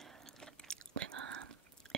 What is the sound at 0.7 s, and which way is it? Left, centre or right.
Whispering, right.